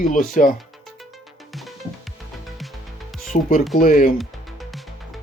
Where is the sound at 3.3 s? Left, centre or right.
Left.